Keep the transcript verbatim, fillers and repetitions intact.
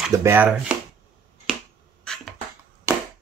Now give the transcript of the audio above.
the batter.